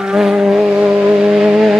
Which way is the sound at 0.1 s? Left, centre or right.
Centre.